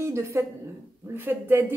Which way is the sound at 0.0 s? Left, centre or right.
Right.